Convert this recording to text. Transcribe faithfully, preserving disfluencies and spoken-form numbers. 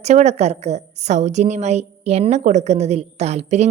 കച്ചവടക്കാർക്ക് സൗജന്യമായി എണ്ണ കൊടുക്കുന്നതിൽ താൽപ്പര്യം.